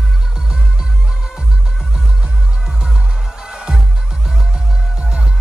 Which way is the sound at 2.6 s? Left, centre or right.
Centre.